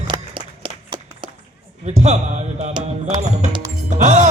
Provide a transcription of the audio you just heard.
विठाला विठाला विठाला.